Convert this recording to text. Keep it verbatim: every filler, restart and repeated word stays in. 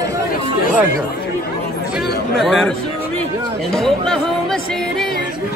Pleasure. In Oklahoma City.